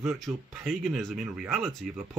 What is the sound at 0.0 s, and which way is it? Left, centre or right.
A man's voice, centre.